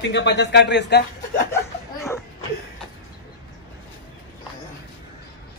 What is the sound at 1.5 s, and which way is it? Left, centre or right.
Laughter, centre.